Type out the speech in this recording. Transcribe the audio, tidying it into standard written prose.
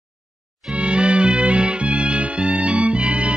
(no speech)